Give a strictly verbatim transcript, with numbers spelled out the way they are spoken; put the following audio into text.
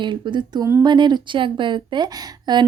ಹೇಳ್ಬೋದು. ತುಂಬಾ ರುಚಿಯಾಗಿ ಬರುತ್ತೆ.